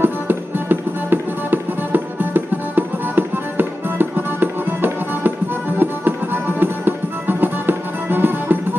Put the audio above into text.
(no speech)